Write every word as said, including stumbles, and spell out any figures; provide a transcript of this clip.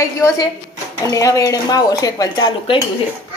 ગયો છે અને હવે એણે માવો શેકવાનું ચાલુ કર્યું છે.